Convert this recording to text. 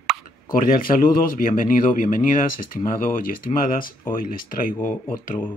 Cordial saludos, bienvenido, bienvenidas, estimados y estimadas. Hoy les traigo otro